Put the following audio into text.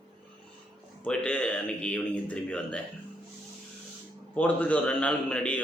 போயிட்டு அன்றைக்கி ஈவினிங் திரும்பி வந்தேன். போகிறதுக்கு ஒரு 2 நாளுக்கு முன்னாடி.